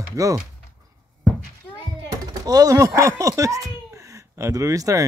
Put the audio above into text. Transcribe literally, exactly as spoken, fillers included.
Go. Almost. Ah, Drew's turn.